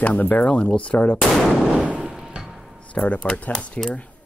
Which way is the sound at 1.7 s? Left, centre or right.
Right.